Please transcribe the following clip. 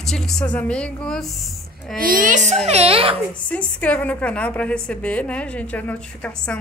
Compartilhe com seus amigos. Isso mesmo. Se inscreva no canal para receber, né, gente, a notificação.